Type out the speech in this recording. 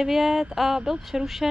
9 a byl přerušen.